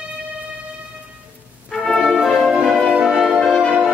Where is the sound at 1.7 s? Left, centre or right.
Centre.